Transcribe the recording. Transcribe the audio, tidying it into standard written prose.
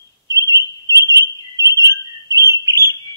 (no speech)